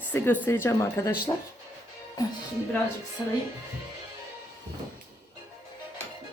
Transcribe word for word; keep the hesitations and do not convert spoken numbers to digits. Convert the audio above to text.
Size göstereceğim arkadaşlar. Şimdi birazcık sarayım.